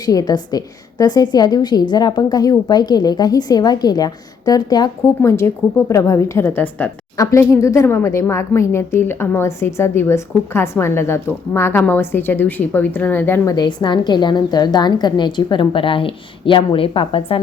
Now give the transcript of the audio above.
येत असते. तसेच या दिवशी जर आपण काही उपाय केले, काही सेवा केल्या तर त्या खूप म्हणजे खूप प्रभावी ठरत असतात. आपल्या हिंदू धर्मामध्ये माघ महिन्यातील अमावस्येचा दिवस खूप खास मानला जातो. माघ अमावस्येच्या दिवशी पवित्र नद्यांमध्ये स्नान केल्यानंतर दान करण्याची परंपरा आहे. यामुळे पापाचा